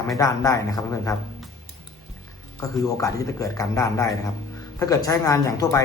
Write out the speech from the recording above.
ำให้ด้านได้นะครับเพื่อนๆครับ ก็คือโอกาสที่จะเกิดการด้านได้นะครับ ถ้าเกิดใช้งานอย่างทั่วไป